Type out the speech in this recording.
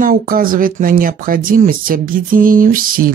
Она указывает на необходимость объединения усилий.